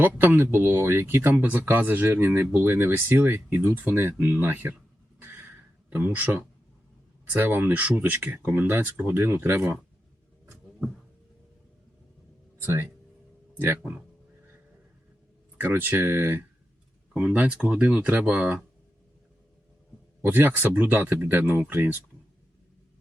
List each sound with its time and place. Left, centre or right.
0.0 s speech: right
5.9 s speech: right
12.6 s speech: right
15.6 s speech: right
17.2 s speech: centre
20.2 s speech: right